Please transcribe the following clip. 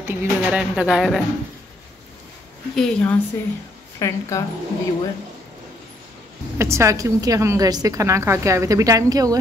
TV वगैरह लगाया हुआ है। ये यहाँ से फ्रंट का व्यू है। अच्छा, क्योंकि हम घर से खाना खा के आए हुए थे। अभी टाइम क्या हुआ?